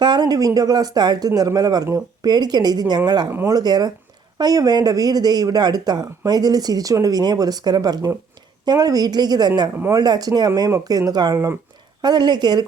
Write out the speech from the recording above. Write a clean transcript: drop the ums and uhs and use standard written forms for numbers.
കാറിന്റെ window glass താഴ്ത്തി നിർമ്മല പറഞ്ഞു. പേടിക്കണ്ട, ഇത് ഞങ്ങളാ, മോള് കയറ്. അയ്യോ വേണ്ട, വീട് ദേ ഇവിടെ അടുത്താ, മൈഥിലി ചിരിച്ചുകൊണ്ട് വിനയ പുരസ്കാരം പറഞ്ഞു. ഞങ്ങൾ വീട്ടിലേക്ക് തന്നെ, മോളുടെ അച്ഛനെയും അമ്മയും ഒക്കെ ഒന്ന് കാണണം, അതല്ലേ കയറി.